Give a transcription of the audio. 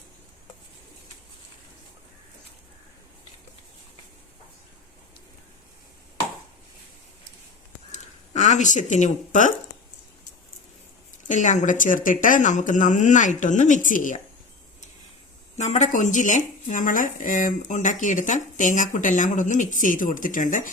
ആവശ്യത്തിന് ഉപ്പ് എല്ലാം കൂടെ ചേർത്തിട്ട് നമുക്ക് നന്നായിട്ടൊന്ന് മിക്സ് ചെയ്യാം. നമ്മുടെ കൊഞ്ചിലെ നമ്മൾ ഉണ്ടാക്കിയെടുത്ത തേങ്ങാക്കൂട്ടെല്ലാം കൂടെ ഒന്ന് മിക്സ് ചെയ്ത് കൊടുത്തിട്ടുണ്ട്.